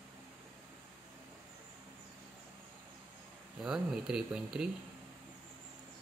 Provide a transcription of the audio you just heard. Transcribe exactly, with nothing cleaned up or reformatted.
Yun, may three point three.